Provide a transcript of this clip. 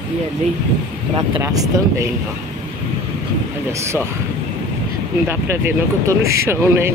E ali pra trás também, ó. Olha só. Não dá pra ver não que eu tô no chão, né?